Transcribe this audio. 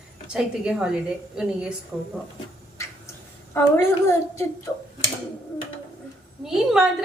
ಚೈತಿಗೆ holiday, ಇವನಿಗೆ school. ಅವಳಿಗೂ ಇರ್ತಿತ್ತು. ನೀನ್ ಮಾತ್ರ.